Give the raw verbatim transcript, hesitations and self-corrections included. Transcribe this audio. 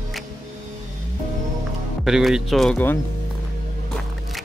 그리고 이쪽은